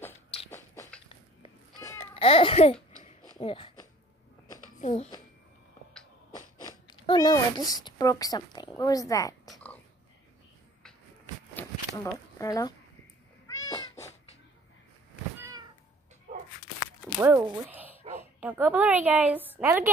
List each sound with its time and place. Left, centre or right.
1.0 s cat: centre
2.2 s a child's voice: left
3.3 s a sound: left
4.7 s speech: left
6.9 s a child's voice: centre
9.5 s dog: centre
11.5 s a sound: centre
17.2 s a woman's voice: centre